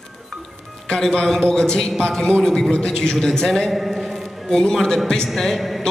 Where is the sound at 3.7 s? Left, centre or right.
Centre.